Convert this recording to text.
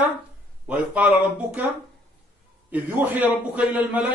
وإذ قال ربك إذ يوحي ربك إلى الملائكة.